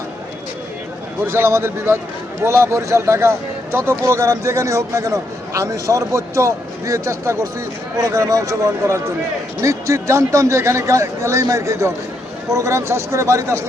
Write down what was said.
বরিশাল আমাদের বিভাগ, ভোলা, বরিশাল, ঢাকা, যত প্রোগ্রাম যেখানেই হোক না কেন আমি সর্বোচ্চ দিয়ে চেষ্টা করছি প্রোগ্রামে অংশগ্রহণ করার জন্য। নিশ্চিত জানতাম যে এখানে গেলেই মাইর খেতে হবে। প্রোগ্রাম শেষ করে বাড়িতে আসলে।